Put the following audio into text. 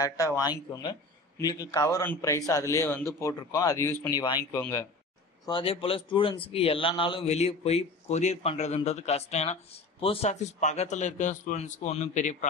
டேரெக்டாக வாங்கிக்கோங்க. உங்களுக்கு cover and price அதிலே வந்து போட்டிருக்கோம், அதை யூஸ் பண்ணி வாங்கிக்கோங்க. ஸோ அதே போல் ஸ்டூடெண்ட்ஸுக்கு எல்லா நாளும் வெளியே போய் கொரியர் பண்ணுறதுன்றது கஷ்டம். ஏன்னா போஸ்ட் ஆஃபீஸ் பக்கத்தில் இருக்கிற ஸ்டூடெண்ட்ஸ்க்கு ஒன்றும் பெரிய